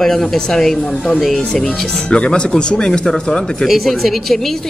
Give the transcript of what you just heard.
Peruano que sabe, hay un montón de ceviches. Lo que más se consume en este restaurante, ¿qué tipo Es el ceviche mixto.